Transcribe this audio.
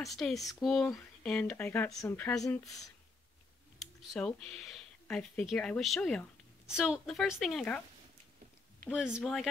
Last day of school, and I got some presents, so I figure I would show y'all. So the first thing I got was, well, I got